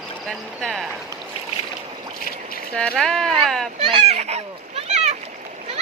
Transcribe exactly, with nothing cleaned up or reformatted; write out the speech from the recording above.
Ganda. Sarap maligo.